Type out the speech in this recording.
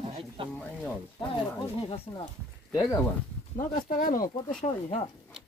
Pega, mano. Não quer pegar não, pode deixar aí, já.